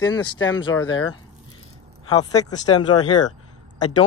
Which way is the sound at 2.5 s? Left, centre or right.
Centre.